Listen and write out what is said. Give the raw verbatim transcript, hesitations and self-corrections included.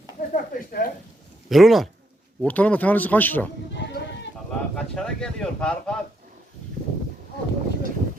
Berolar, ortalama tanesi kaç lira? Allah kaçara geliyor Faruk abi.